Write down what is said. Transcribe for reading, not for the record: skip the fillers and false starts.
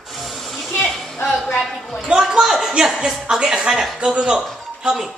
You can't grab people when Come on, come on! Yes, yes, I'll get Akainu. Go, go, go. Help me.